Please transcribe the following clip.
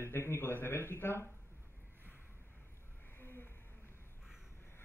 Técnico desde Bélgica.